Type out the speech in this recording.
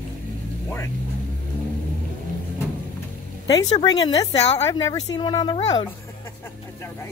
Morning. Thanks for bringing this out. I've never seen one on the road. Is that right?